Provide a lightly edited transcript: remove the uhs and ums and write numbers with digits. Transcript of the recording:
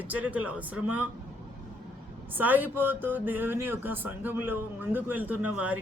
హెచ్చరికలు అవసరమా? సాగిపోతూ దేవుని యొక్క సంఘంలో ముందుకు వెళ్తున్న వారికి.